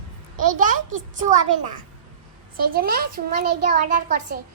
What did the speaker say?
এইটাই কিচ্ছু হবে না, সেই জন্য সুমন এইটা অর্ডার করছে।